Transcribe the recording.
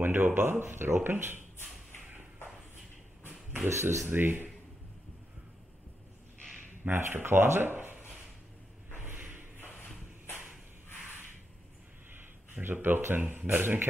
Window above that opens. This is the master closet. There's a built-in medicine